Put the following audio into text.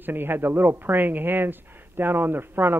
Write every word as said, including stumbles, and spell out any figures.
And he had the little praying hands down on the front of